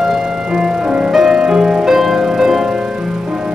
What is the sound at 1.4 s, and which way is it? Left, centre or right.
Music, right.